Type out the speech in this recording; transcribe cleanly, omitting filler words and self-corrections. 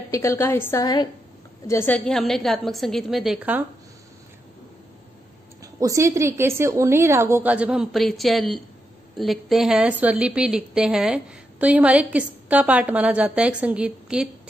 Practical का हिस्सा है, जैसा कि हमने क्रियात्मक संगीत में देखा। उसी तरीके से उन्हीं रागों का जब हम परिचय लिखते हैं, स्वरलिपि लिखते हैं, तो ये हमारे किसका पार्ट माना जाता है, एक संगीत की।